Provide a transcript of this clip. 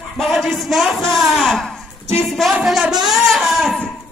Mga chismosa! Chismosa labas!